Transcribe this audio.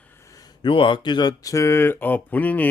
요 악기 자체 본인이